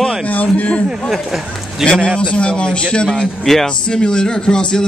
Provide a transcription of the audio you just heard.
Out here. You're gonna have to also have our Chevy simulator across the other.